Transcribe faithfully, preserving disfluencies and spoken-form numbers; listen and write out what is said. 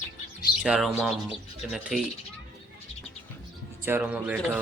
વિચારોમાં મુક્ત નથી, વિચારોમાં બેઠો.